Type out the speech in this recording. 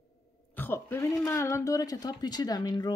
خب ببینیم، من الان دور کتاب پیچیدم این رو.